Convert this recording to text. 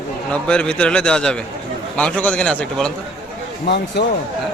90-এর ভিতরে হলে দেওয়া যাবে। মাংস কতখানি আছে একটু বলেন তো? মাংস। হ্যাঁ।